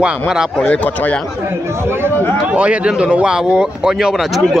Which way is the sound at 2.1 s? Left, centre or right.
Left.